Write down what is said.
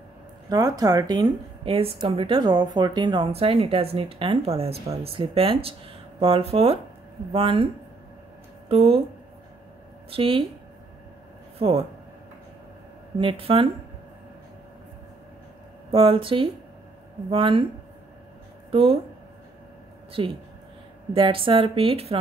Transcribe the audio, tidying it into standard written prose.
Row 13 is completed. Row 14 wrong side, knit as knit and purl as purl. Slip edge, purl 4, 1, 2, 3, 4, knit 1, purl 3, 1, 2, 3. That's a repeat from.